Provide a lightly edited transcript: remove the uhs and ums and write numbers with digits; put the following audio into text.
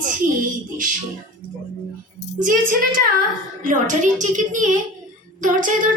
এই দেশে। যে ছেলেটা লটারির টিকিট নিয়ে দরজায় দরজায়।